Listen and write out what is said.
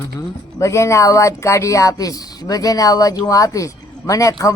બધાના અવાજ કાઢી આપીશ, બધાના અવાજ હું આપીશ. મને ખબર.